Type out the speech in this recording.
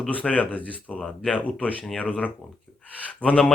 До снаряда зі ствола для уточнення розрахунків. Вона